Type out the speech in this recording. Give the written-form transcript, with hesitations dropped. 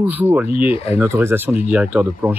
Toujours lié à une autorisation du directeur de plongée.